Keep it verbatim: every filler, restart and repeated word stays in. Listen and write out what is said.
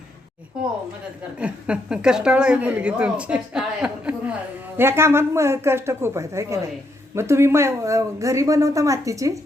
हो, मदत करते. कष्टाळ आहे मुलगी तुमची. हो, कष्टाळ आहे भरपूर. या कामात मग कष्ट खूप आहेत, आहे की नाही? मग तुम्ही म- घरी बनवता मातीची?